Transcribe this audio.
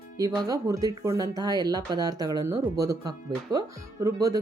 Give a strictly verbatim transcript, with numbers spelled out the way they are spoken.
ಇವಾಗ ಹುರಿದಿಟ್ಕೊಂಡಂತಹ ಎಲ್ಲ ಪದಾರ್ಥಗಳನ್ನು ರುಬ್ಬೋದಕ್ಕೆ ಹಾಕಬೇಕು. ರುಬ್ಬೋದಕ್ಕೆ.